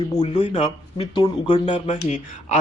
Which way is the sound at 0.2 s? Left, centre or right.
Left.